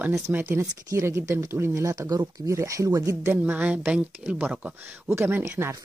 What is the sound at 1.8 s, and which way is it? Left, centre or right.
Speech, right.